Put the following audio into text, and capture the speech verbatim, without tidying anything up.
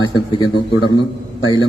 ആശംസിക്കുന്നു. തുടർന്നും സൈലം.